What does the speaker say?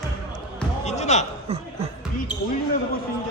인준아, 이 올리면서 볼 수 있는.